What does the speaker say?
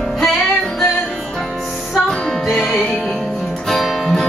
And then someday.